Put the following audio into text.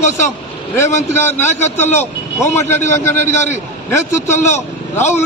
కోసం రేవంత్ గారి నాయకత్వంలో, కోమటిరెడ్డి వెంకటరెడ్డి గారి నేతృత్వంలో, రాహుల్.